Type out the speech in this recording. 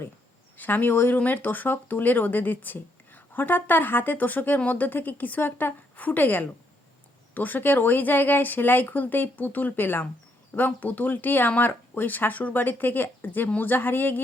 স্বামী ওই রুমের তোষক তুলে রোদে দিচ্ছে। হঠাৎ তার হাতে তোষকের মধ্যে থেকে কিছু একটা ফুটে গেল। তোষকের ওই জায়গায় সেলাই খুলতেই পুতুল পেলাম এবং পুতুলটি আমার ওই শ্বশুরবাড়ি থেকে যে মোজা হারিয়ে গিয়ে।